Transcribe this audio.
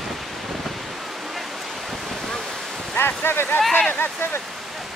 Last seven, last seven, last seven.